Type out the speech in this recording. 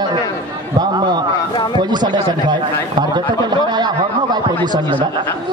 Balm position ले कन खाय और जतो के लहराया हॉर्मो बाय पोजीशन लेदा।